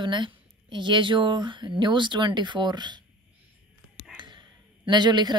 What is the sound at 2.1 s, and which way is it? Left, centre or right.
Speech, right.